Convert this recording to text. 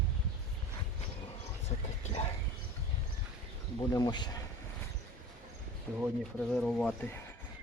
Це таке. Будемо ще сьогодні фрезерувати.